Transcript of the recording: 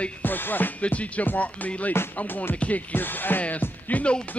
Late for class. The teacher marked me late. I'm gonna kick his ass. You know the